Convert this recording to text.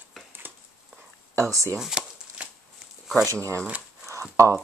Elsia, Crushing Hammer, All.